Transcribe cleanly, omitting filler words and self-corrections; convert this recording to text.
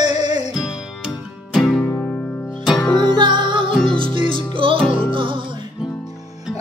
Now those days are gone.